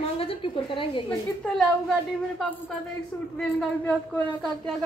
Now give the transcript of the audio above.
मांगा जब क्यूकर करेंगे? मैं कित्ते लाऊं गाड़ी? मेरे पापा का तो एक सूट देने का भी ब्योंत कोना का क्या।